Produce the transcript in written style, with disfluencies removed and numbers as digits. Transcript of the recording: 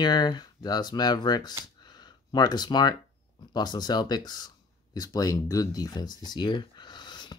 Dallas Mavericks. Marcus Smart, Boston Celtics. He's playing good defense this year.